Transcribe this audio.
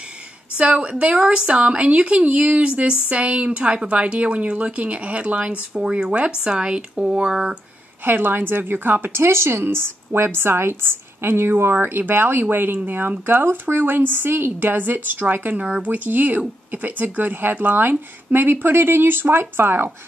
So there are some, and you can use this same type of idea when you're looking at headlines for your website or headlines of your competition's websites, and you are evaluating them. Go through and see, does it strike a nerve with you? If it's a good headline, maybe put it in your swipe file.